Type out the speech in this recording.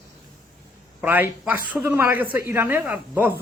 প্রায় 500 জন মারা গেছে ইরানের, আর 10।